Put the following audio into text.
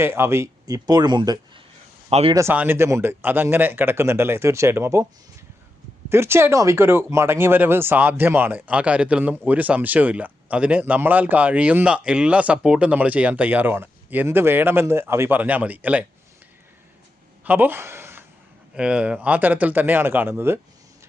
അവി ഇപ്പോഴുമുണ്ട്, അവിയുടെ സാന്നിധ്യമുണ്ട്, അതങ്ങനെ കിടക്കുന്നുണ്ടല്ലേ തീർച്ചയായിട്ടും. അപ്പോൾ തീർച്ചയായിട്ടും അവയ്ക്കൊരു മടങ്ങിവരവ് സാധ്യമാണ്, ആ കാര്യത്തിലൊന്നും ഒരു സംശയവുമില്ല. അതിന് നമ്മളാൽ കഴിയുന്ന എല്ലാ സപ്പോർട്ടും നമ്മൾ ചെയ്യാൻ തയ്യാറുമാണ്. എന്ത് വേണമെന്ന് അവി പറഞ്ഞാൽ മതി അല്ലേ. അപ്പോൾ ആ തരത്തിൽ തന്നെയാണ് കാണുന്നത്.